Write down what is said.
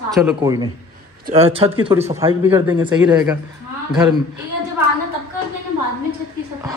चलो कोई नहीं, छत की थोड़ी सफाई भी कर देंगे, सही रहेगा। हाँ, घर में। ये जब आना तब कर देना, बाद में छत की सफाई।